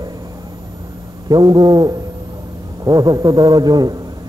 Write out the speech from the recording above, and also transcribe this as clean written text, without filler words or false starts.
경부 고속도로 중.